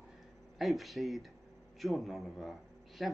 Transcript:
Eighth seed Jordan Oliver.